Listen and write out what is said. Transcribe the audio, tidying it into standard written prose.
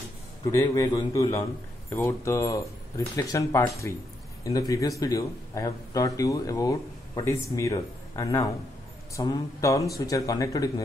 Today we are going to learn about the reflection part 3. In the previous video, I have taught you about what is mirror, and now some terms which are connected with mirror.